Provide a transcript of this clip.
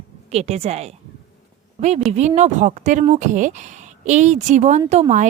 কেটে যায়। তবে বিভিন্ন ভক্তের মুখে এই জীবন্ত মায়ের।